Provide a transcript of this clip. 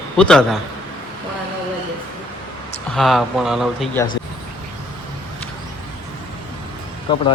ઉતા હતા. 8:45 વાગ્યા. હા, 8:45 થઈ ગયા છે. કપડા.